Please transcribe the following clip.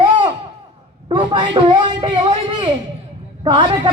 2.0 అంటే ఎవరిది? కార్యకర్త.